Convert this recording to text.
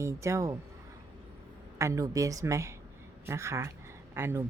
เจ้า อนูบิสไหม นะคะอนู